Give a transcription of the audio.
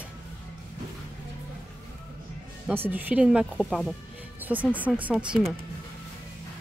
Non, c'est du filet de maquereau, pardon. 65 centimes.